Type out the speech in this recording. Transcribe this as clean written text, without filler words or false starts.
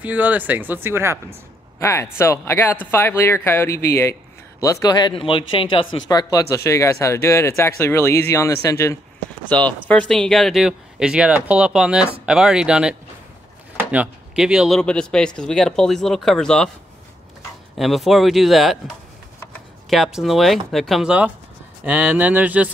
Few other things. Let's see what happens. All right, so I got the 5-liter Coyote V8. Let's go ahead and we'll change out some spark plugs. I'll show you guys how to do it. It's actually really easy on this engine. So first thing you got to do is you got to pull up on this. I've already done it. You know, give you a little bit of space because we got to pull these little covers off. And before we do that, cap's in the way, that comes off. And then there's just